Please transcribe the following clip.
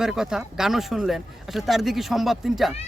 কথা গানও শুনলেন, আসলে তার দিকে সম্ভব তিনটা?